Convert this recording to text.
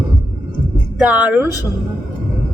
দারুণ সুন্দর।